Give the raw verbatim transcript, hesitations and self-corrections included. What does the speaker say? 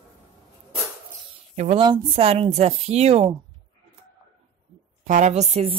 Eu vou lançar um desafio para vocês.